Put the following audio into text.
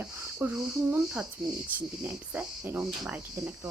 O ruhunun tatmini için bir nebze. Yani onu belki demek doğru.